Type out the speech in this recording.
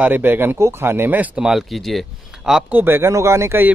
सारे बैगन को खाने में इस्तेमाल कीजिए। आपको बैगन उगाने का ये